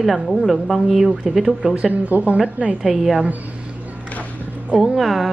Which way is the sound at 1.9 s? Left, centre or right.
Right.